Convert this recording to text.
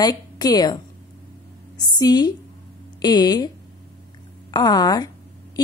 Like care, C-A-R-E.